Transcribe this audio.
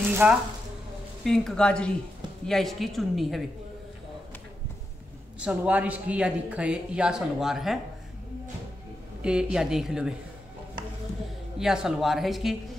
हाँ, पिंक गाजरी, या इसकी चुन्नी है बे। सलवार इसकी या दिखे, या सलवार है, ये या देख लो बे, या सलवार है इसकी।